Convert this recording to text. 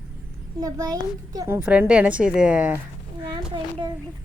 நான் பயந்துட்டேன். உன் ஃப்ரெண்டு என்ன செய்யுது? நான்.